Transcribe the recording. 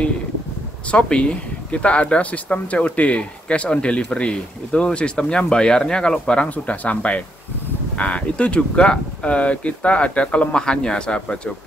Shopee kita ada sistem COD, cash on delivery. Itu sistemnya bayarnya kalau barang sudah sampai. Nah, itu juga kita ada kelemahannya sahabat Shopee.